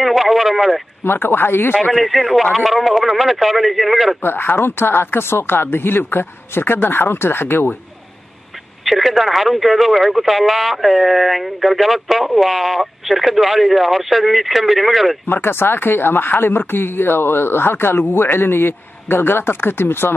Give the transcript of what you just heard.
Wax wara ma leh. Marka waxaa iiga Taabanaysiin wax amar uma qabno, mana taabanaysiin, ma garad. Xarunta aad ka soo qaaday hilibka, shirkaddan xarunteeda xaggee wey? Shirkadan xarunteeda waxay ku taallaa Galgalato. Waa shirkadda waxaa la yidhaha Horseed Meat Company, ma garad. Marka saakay ama xalay markii halkaa lagugu celinayay Galgalatad ka timid soo?